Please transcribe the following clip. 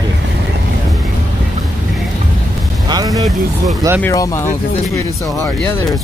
I don't know, dude. Look. Let me roll my own, because this weed is so hard. Yeah, there is.